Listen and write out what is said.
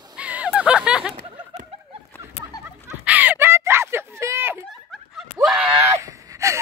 Not the fish. What?